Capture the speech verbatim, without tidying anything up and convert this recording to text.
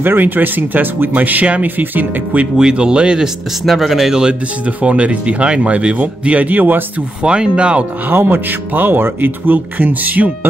Very interesting test with my Xiaomi fifteen equipped with the latest Snapdragon eight Elite. This is the phone that is behind my Vivo. The idea was to find out how much power it will consume.